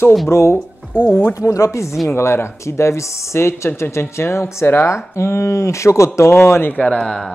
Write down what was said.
Sobrou o último dropzinho, galera, que deve ser tchan tchan tchan tchan, o que será? Chocotone, cara.